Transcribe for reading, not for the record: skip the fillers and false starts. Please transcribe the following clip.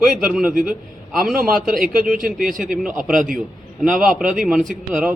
કોઈ ધર્મ નથી. તો આમનો માત્ર એક જ હોય છે ને તે છે તેમનો અપરાધીઓ, અને આવા અપરાધી માનસિકતા ધરાવતા.